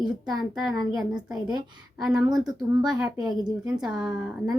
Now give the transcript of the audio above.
ಇರುತ್ತಾ ಅಂತ ನನಗೆ ಅನ್ನಿಸ್ತಾ ಇದೆ. ನಮಗಂತೂ ತುಂಬ ಹ್ಯಾಪಿ ಆಗಿದ್ದೀವಿ ಫ್ರೆಂಡ್ಸ್.